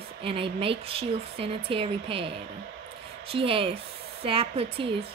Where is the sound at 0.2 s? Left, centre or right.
Right.